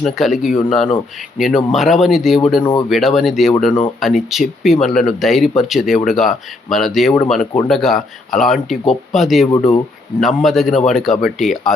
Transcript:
కలిగి ఉన్నాను, నేను మరవని దేవుడను, విడవని దేవుడను అని చెప్పి మనలను ధైర్యపరిచే దేవుడుగా మన దేవుడు మనకుండగా, అలాంటి గొప్ప దేవుడు నమ్మదగిన వాడు కాబట్టి ఆ.